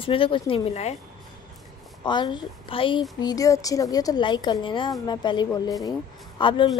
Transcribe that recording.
इसमें तो कुछ नहीं मिला है। और भाई वीडियो अच्छी लगी हो तो लाइक कर लेना, मैं पहले ही बोल ले रही हूँ। आप लोग।